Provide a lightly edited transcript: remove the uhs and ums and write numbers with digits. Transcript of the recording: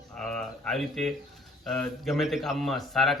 આવી રીતે ગમે તે કામમાં સારા.